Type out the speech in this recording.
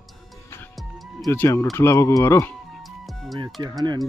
यो चाहिँ हाम्रो ठुलाबाको घर हो। अब यहाँ चिया खाने अनि।